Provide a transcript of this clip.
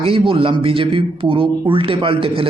আগেই বললাম, বিজেপি পুরো উল্টে পাল্টে ফেলে।